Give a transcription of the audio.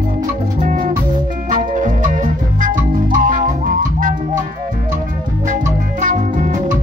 (no speech)